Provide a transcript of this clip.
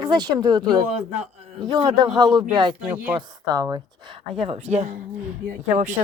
Зачем ти отут? Його Його треба в голубятню поставити. А я вообще.